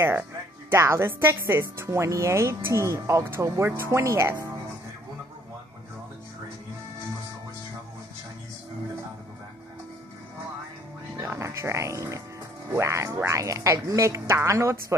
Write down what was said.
Dallas, Texas, 2018, October 20th. Okay, rule number one, when you're on a train, you must always travel with Chinese food out of a backpack. We're on a train. Right at McDonald's for